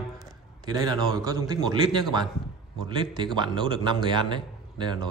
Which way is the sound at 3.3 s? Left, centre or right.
Centre.